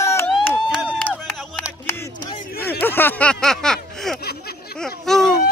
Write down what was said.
Every friend, I want a kid with you.